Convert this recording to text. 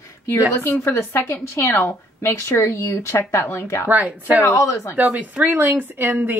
If you're looking for the second channel, make sure you check that link out. Right. Check out all those links. There'll be 3 links in the